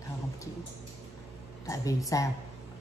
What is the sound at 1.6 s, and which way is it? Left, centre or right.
Speech, centre.